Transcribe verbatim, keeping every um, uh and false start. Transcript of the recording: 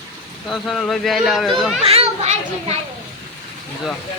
તો સોનલભાઈ બે આયલા આવે તો જો.